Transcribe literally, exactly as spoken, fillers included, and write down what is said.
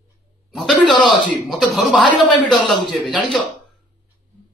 ମତେ ବି ଡର ଅଛି, ମତେ ଘରୁ ବାହାରିବା ପାଇଁ ବି ଡର ଲାଗୁଛି ଏବେ, ଜାଣିଛ।